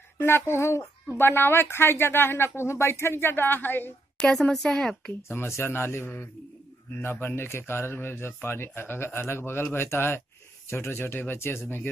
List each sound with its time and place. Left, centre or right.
0.2 s speech: left
4.2 s speech: centre
5.3 s speech: left